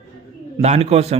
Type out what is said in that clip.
దానికోసం.